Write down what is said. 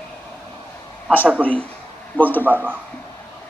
আশা করি বলতে পারবা।